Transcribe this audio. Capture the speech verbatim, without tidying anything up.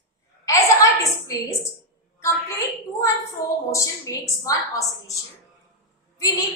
As are displaced, complete to and fro motion makes one oscillation. We need